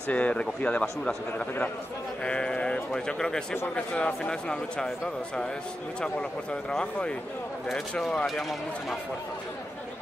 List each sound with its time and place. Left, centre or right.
0.1 s speech: centre
2.2 s speech: centre